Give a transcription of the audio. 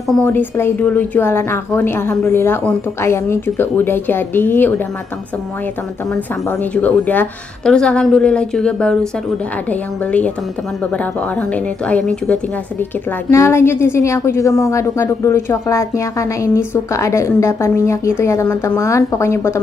Aku mau display dulu jualan aku nih. Alhamdulillah untuk ayamnya juga udah jadi, udah matang semua ya teman-teman, sambalnya juga udah. Terus alhamdulillah juga barusan udah ada yang beli ya teman-teman, beberapa orang, dan itu ayamnya juga tinggal sedikit lagi. Nah lanjut di sini aku juga mau ngaduk-ngaduk dulu coklatnya karena ini suka ada endapan minyak gitu ya teman-teman. Pokoknya buat